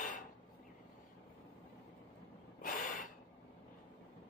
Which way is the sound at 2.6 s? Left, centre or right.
Left.